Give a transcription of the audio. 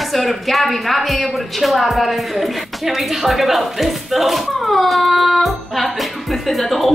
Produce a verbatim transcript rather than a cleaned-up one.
Episode of Gabby not being able to chill out about anything. Can we talk about this though? Aww. What happened? Is that the whole